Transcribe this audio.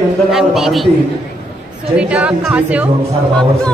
I am Didi. So बेटा, आप कहाँ से हो?